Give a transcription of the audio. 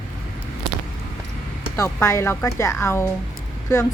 ต่อไปเราก็จะเอาเครื่อง